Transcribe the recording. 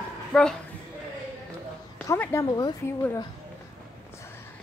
Bro, comment down below if you would.